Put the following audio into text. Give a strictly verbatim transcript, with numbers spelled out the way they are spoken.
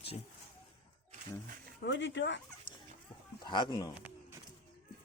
থাক না।